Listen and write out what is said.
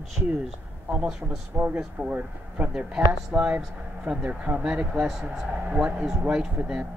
Choose almost from a smorgasbord, from their past lives, from their karmic lessons, what is right for them.